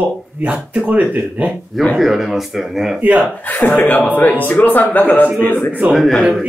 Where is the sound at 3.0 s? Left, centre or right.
Centre.